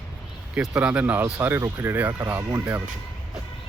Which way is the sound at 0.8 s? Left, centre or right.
Centre.